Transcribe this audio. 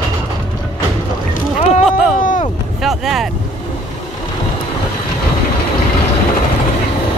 Oh! Felt that.